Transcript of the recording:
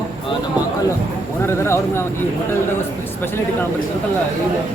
ನಮ್ಮ uncle owner ಇದಾರೆ, ಅವ್ರನ್ನ ಈ ಹೋಟೆಲ್ದ ಸ್ಪೆಷಾಲಿಟಿ ಕಾಣ್ಬರ್ರಿ. ಅಂಕಲ್, ಈ.